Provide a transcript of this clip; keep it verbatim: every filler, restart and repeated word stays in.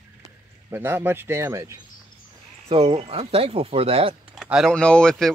But not much damage. So I'm thankful for that. I don't know if it